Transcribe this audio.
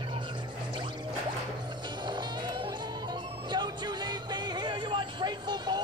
Don't you leave me here, you ungrateful boy!